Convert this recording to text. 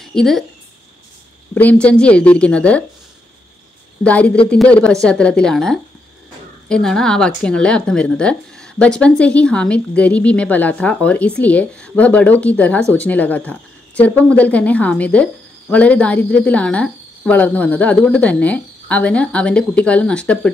ഇത് പ്രേംചന്ദ്ജി എഴുതിയിരിക്കുന്നത് ദാരിദ്ര്യത്തിന്റെ ഒരു പശ്ചാത്തലത്തിലാണ് എന്നാണ് ആ വാക്യങ്ങളിലെ അർത്ഥം വരുന്നത്. ബച്പൻ സെ he Hamid garibi may പലാ Tha or ഇസ്ലിയെ വഹ ബഡോ കി തരഹ സോച്നെ ലഗാ ഥാ. ചെറുപ്പം മുതൽ തന്നെ ഹാമിദ് വളരെ ദാരിദ്ര്യത്തിലാണ് വളർന്നു വന്നത്. അതുകൊണ്ട് തന്നെ അവന് അവന്റെ കുട്ടിക്കാലം നഷ്ടപ്പെട്ടു.